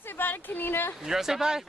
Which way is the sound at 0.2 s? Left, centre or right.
Left.